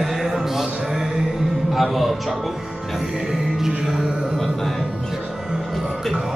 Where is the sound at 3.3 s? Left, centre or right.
Centre.